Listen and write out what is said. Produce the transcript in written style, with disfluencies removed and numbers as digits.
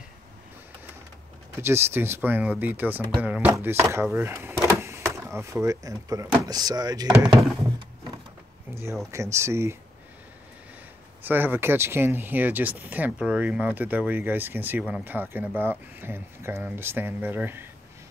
But just to explain the details, I'm going to remove this cover off of it and put it on the side here. You all can see. So I have a catch can here, just temporary mounted, that way you guys can see what I'm talking about and kind of understand better.